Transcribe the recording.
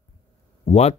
What